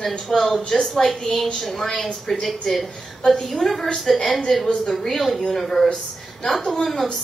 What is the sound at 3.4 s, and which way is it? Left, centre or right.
A woman's voice, centre.